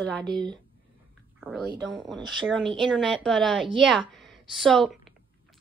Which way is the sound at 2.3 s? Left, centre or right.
Centre.